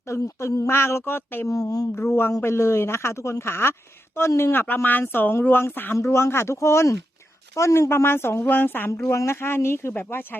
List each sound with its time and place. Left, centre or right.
0.1 s a sound: left
0.7 s speech: left
1.5 s speech: left
2.0 s speech: left
9.0 s speech: left